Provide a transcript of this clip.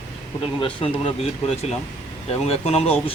Hotel restaurant আমরা visit করেছিলাম এবং এখন আমরা অফিস।